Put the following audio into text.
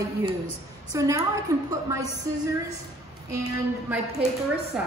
Use. So now I can put my scissors and my paper aside.